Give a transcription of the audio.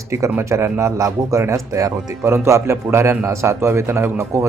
ST कर्मचाऱ्यांना लागू करण्यास तयार होते. परंतु आपल्या पुढाऱ्यांना सातवा वेतन आयोग नको.